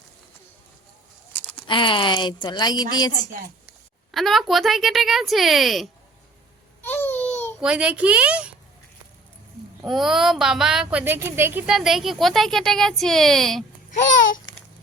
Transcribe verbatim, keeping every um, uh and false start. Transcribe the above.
এই তো লাগিয়ে দিয়েছি। আর তোমার কোথায় কেটে গেছে? কই দেখি। ও বাবা, কই দেখি, দেখি তা দেখি কোথায় কেটে গেছে।